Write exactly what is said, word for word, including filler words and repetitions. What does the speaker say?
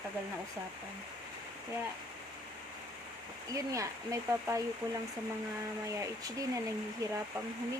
Tagal na usapan. Kaya, yun nga, may papayo ko lang sa mga may R H D na nahihirapang humiga.